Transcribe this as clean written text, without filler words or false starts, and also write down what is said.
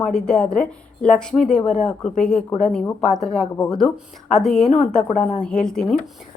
ಮಾಡಿದ್ದೇ ಆದರೆ ಲಕ್ಷ್ಮೀ ದೇವರ ಕೃಪೆಗೆ ಕೂಡ ನೀವು ಪಾತ್ರರಾಗಬಹುದು. ಅದು ಏನು ಅಂತ ಕೂಡ ನಾನು ಹೇಳ್ತೀನಿ.